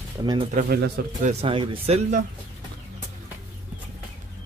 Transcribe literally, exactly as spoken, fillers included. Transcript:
También le traje la sorpresa a Griselda.